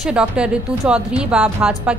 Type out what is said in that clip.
Doctor Ritu Chaudhary व भाजपा।